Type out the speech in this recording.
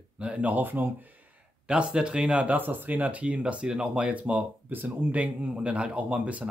Ne, in der Hoffnung, dass der Trainer, dass das Trainerteam, dass sie dann auch mal jetzt mal ein bisschen umdenken und dann halt auch mal ein bisschen